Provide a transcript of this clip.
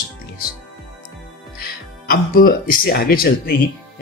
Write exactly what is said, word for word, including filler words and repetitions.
सकती है। अब इससे आगे चलते हैं।